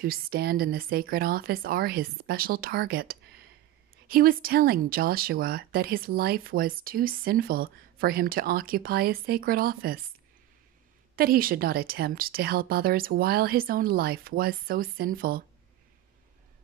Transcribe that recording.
Who stand in the sacred office are his special target. He was telling Joshua that his life was too sinful for him to occupy a sacred office, that he should not attempt to help others while his own life was so sinful.